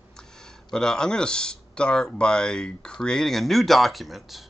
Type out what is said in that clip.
But I'm going to start by creating a new document.